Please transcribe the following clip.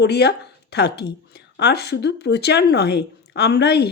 করিয়া থাকি। আর শুধু প্রচার নহে, আমরা।